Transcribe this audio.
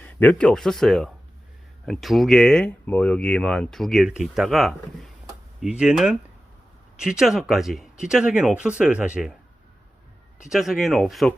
몇 개 없었어요. 한 두 개, 뭐 여기만 두 개 이렇게 있다가 이제는 뒷좌석까지. 뒷좌석에는 없었어요, 사실. 뒷좌석에는 없었고.